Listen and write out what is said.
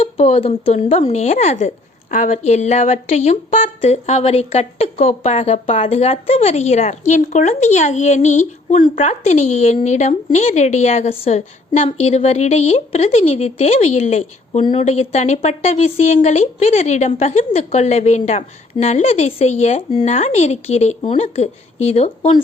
எப்போதும் துன்பம் நேராது. அவர் எல்லாவற்றையும் பார்த்து அவரை கட்டுக்கோப்பாக பாதுகாத்து வருகிறார். என் குழந்தையாகிய நீ உன் பிரார்த்தனையை என்னிடம் நேரடியாக சொல். நம் இருவரிடையே பிரதிநிதி தேவையில்லை. உன்னுடைய தனிப்பட்ட விஷயங்களை பிறரிடம் பகிர்ந்து கொள்ள வேண்டாம். நல்லதை செய்ய நான் இருக்கிறேன் உனக்கு. இதோ உன்.